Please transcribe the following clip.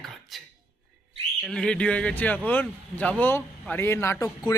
হচ্ছে। রেডি হয়ে গেছি, এখন যাব। আর এ নাটক করে।